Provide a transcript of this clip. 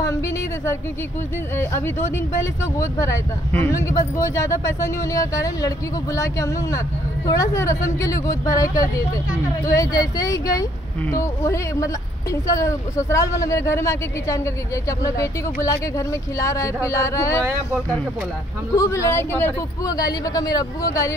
हम भी नहीं थे सर, क्योंकि कुछ दिन अभी 2 दिन पहले इसका गोद भराया था। हम लोग के पास बहुत ज़्यादा पैसा नहीं होने का कारण लड़की को बुला के हम लोग ना थोड़ा सा रस्म के लिए गोद भराई कर दिए थे। तो ये जैसे ही गई तो वही मतलब इसका ससुराल वाला मेरे घर में आके किचान करके गया कि अपना बेटी को बुला के घर में खिला रहा है, पिला रहा है, बोल करके बोला। खूब लड़ाई के मेरे फुप्पू को गाली बका, मेरे अब्बू को गाली।